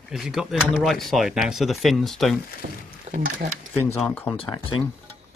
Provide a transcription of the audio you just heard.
Has he got it on the right side now, so the fins don't contact? Fins aren't contacting.